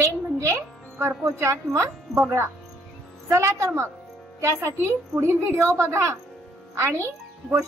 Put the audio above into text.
म्हणजे करकोचा किंवा बगळा. चला तर मग त्यासाठी पुढील व्हिडिओ बघा आणि गोष्ट.